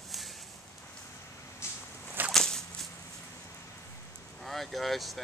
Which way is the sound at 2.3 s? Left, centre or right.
Centre.